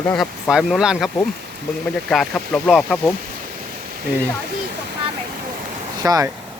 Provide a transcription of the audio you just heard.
นะครับฝายมโนล้านครับผมเบิ่งบรรยากาศครับรอบๆครับผม นี่ ที่ตกปลาไหม ใช่